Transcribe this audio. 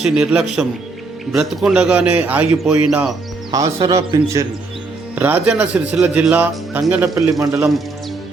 నిర్లక్ష్యం, బ్రతుకుండగానే ఆగిపోయిన ఆసరా పింఛన్. రాజన్న సిరిసిల్ల జిల్లా తంగళ్ళపల్లి మండలం.